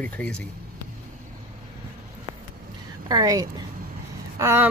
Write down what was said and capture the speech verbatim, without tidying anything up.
Pretty crazy. All right. Um,